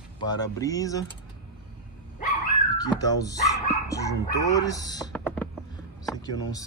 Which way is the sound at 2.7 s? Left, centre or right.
Centre.